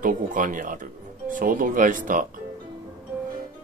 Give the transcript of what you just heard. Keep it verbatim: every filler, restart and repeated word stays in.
どこかにある。衝動買いした。